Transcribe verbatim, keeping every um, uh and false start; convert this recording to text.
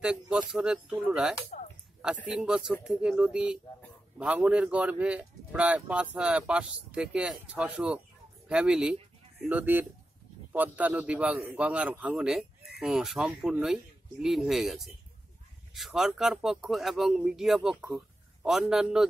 প্রত্যেক বছরের তুলনায় আজ তিন বছর থেকে নদী ভাঙনের গর্ভে প্রায় পাঁচ পাঁচ থেকে ছশো ফ্যামিলি নদীর পদ্মা নদী বা গঙ্গার ভাঙনে সম্পূর্ণই বিলীন হয়ে গেছে। সরকার পক্ষ এবং মিডিয়া পক্ষ অন্যান্য।